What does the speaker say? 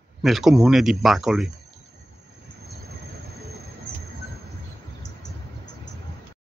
Nel comune di Bacoli.